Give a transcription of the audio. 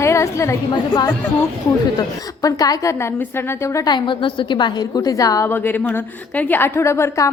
बाहेर असलं ना की माझं बाळ खूप खुश होतं. पण काय करणार, मिस्टरांना तेवढा टाईमच नसतो की बाहेर कुठे जा वगैरे म्हणून, कारण की आठवडाभर काम.